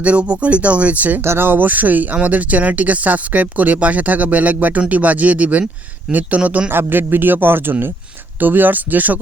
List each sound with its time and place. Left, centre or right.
0.0 s speech: right
1.2 s speech: right
6.7 s speech: right